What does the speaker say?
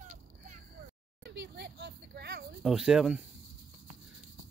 Be lit off the ground. 07.